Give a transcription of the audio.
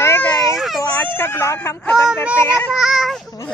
Guys, तो आज का ब्लॉग हम खत्म करते हैं।